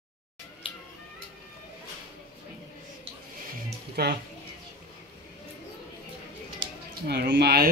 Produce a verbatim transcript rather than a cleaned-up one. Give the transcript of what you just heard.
Rumal.